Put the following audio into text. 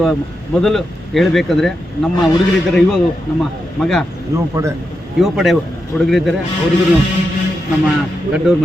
ಮೊದಲು ಹೇಳಬೇಕಂದ್ರೆ ನಮ್ಮ ಹುಡುಗರಿದ್ದಾರೆ, ಇವಾಗ ನಮ್ಮ ಮಗ ಯುವ ಪಡೆ ಹುಡುಗರಿದ್ದಾರೆ, ಅವ್ರಿಗೂ ನಮ್ಮ ಗಡ್ಡೂರು.